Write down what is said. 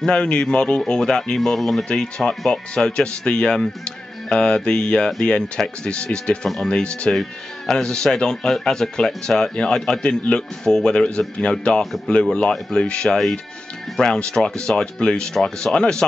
No new model or without new model on the DType box, so just the end text is different on these two. And as I said, as a collector, you know, I didn't look for whether it was a, you know, darker blue or lighter blue shade, brown striker sides, blue striker side. I know